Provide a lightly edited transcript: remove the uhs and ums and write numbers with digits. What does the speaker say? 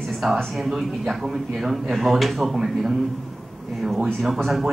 Se estaba haciendo y que ya cometieron errores o cometieron o hicieron cosas buenas.